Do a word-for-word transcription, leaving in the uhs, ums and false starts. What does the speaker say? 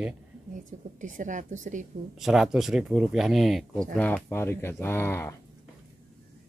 Ini cukup di seratus ribu. seratus ribu rupiah nih Cobra variegata.